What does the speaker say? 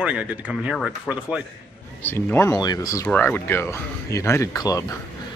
Morning, I get to come in here right before the flight. See, normally this is where I would go, United Club.